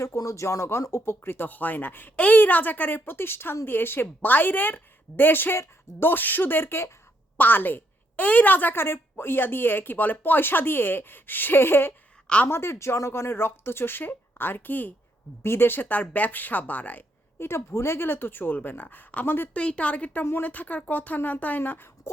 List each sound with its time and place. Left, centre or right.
0.2 s a woman's voice: left
7.3 s a woman's voice: left
17.4 s a woman's voice: left
19.5 s a woman's voice: left